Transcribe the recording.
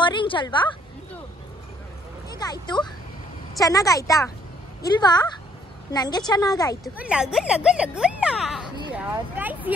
Orange ಅಲ್ವಾ? ಹೇಗಾಯ್ತು? ಚೆನ್ನಾಗಾಯ್ತಾ ಇಲ್ವಾ? ನನಗೆ ಚೆನ್ನಾಗಾಯ್ತು. ಲಗು ಲಗು ಲಗುಲ್ಲ.